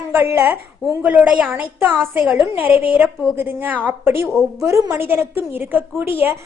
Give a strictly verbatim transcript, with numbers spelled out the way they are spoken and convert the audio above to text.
உங்களுடைய அனைத்து ஆசைகளும் நிறைவேற போகுதுங்க. அப்படி ஒவ்வொரு மனிதனுக்கும் இருக்கக்கூடிய